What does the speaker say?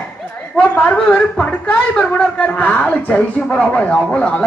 உன் மரும வெறும் படுக்காய் மருமனா இருக்காரு. ஆளு சைசி முறாவா அவ்வளவு.